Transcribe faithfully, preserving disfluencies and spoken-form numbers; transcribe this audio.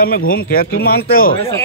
में घूम के क्यों मांगते हो?